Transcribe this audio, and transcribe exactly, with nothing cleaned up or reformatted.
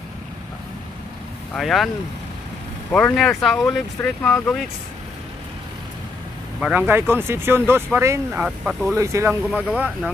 Ayan, corner sa Olive Street mga gawiks. Barangay Concepcion two pa rin at patuloy silang gumagawa ng